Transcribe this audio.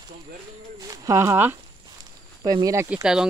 Ajá. Pues mira, aquí está don